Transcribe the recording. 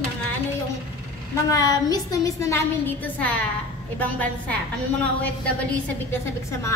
Mga ano yung mga miss na miss na namin dito sa ibang bansa. Kami mga OFW, sabik na sabik sa mga